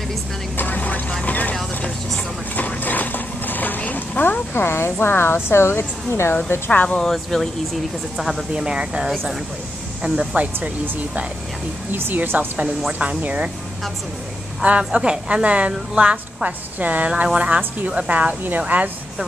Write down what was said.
To be spending more and more time here now that there's just so much more here for me. Okay, wow. So it's, the travel is really easy because it's the hub of the Americas. Exactly. And the flights are easy, but you see yourself spending more time here. Absolutely. Okay, and then last question I want to ask you about, as the